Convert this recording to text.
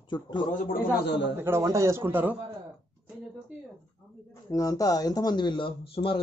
చుట్టూ ఇక్కడ వంట చేసుకుంటారు. ఇంకా అంతా ఎంతమంది వీళ్ళు సుమారు?